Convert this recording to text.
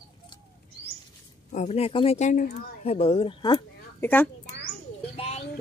Bữa nay có mấy trái nó hơi bự nè hả? Đi con.